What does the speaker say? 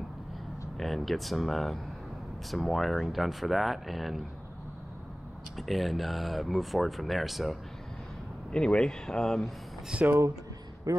and get some wiring done for that, and move forward from there. So anyway, so we were